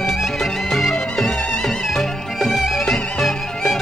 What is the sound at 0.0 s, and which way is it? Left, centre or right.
Music, centre.